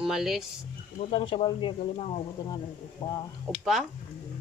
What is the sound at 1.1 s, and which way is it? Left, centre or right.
Speech, left.